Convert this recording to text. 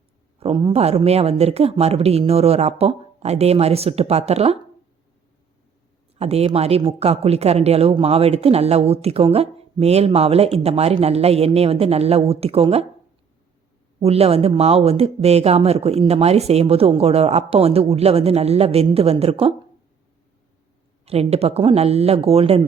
ரொம்ப அருமையாக வந்திருக்கு. மறுபடியும் இன்னொரு ஒரு அப்பம் அதே மாதிரி சுட்டு பார்த்துடலாம். அதே மாதிரி முக்கால் குழிக்கரண்டி அளவு மாவு எடுத்து நல்லா ஊற்றிக்கோங்க. மேல் மாவில் இந்த மாதிரி நல்லா எண்ணெயை வந்து நல்லா ஊற்றிக்கோங்க. உள்ளே வந்து மாவு வந்து வேகாமல் இருக்கும். இந்த மாதிரி செய்யும்போது உங்களோட அப்பம் வந்து உள்ளே வந்து நல்லா வெந்து வந்திருக்கும். ரெண்டு பக்கமும் நல்லா கோல்டன்.